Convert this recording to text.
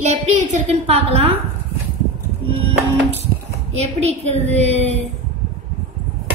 இல்லை எப்படி வச்சிருக்குன்னு பார்க்கலாம். எப்படி இருக்கிறது?